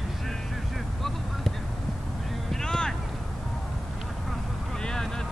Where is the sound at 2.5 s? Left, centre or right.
Centre.